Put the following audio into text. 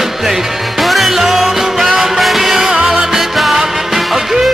Day. Put it on the ground, bring me a holiday top.